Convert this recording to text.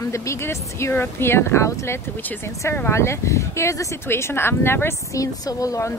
The biggest European outlet, which is in Serravalle. Here's the situation. I've never seen so long